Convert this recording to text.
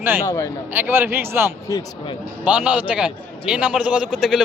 নাই? না ভাই, না। একেবারে ফিক্স দাম। ফিক্স ভাই। 52,000 টাকা। এই নাম্বারে যোগাযোগ করতে গেলে।